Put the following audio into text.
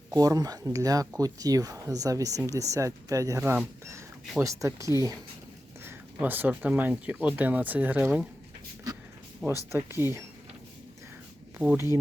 Корм для котів за 85 грам. Ось такий в асортименті 11 гривень. Ось такий. Пуріна.